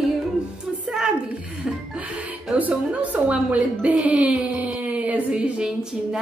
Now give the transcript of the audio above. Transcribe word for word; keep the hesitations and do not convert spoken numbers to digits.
Sabe? Eu sou, não sou uma mulher bem exigente,